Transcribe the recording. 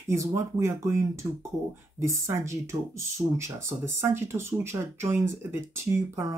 Is what we are going to call the sagittal suture. So the sagittal suture joins the two